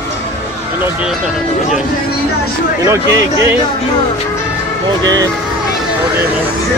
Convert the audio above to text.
You know gay? Okay. You know gay, gay? No gay. No gay, no.